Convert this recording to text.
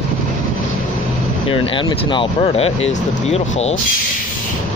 Here in Edmonton, Alberta is the beautiful